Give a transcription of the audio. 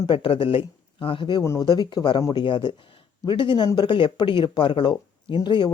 பெற்றதில்லை. ஆகவே உன் உதவிக்கு வர முடியாது. விடுதி நண்பர்கள் எப்படி இருப்பார்களோ? இன்றைய.